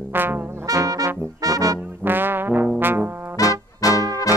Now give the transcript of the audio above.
(no speech)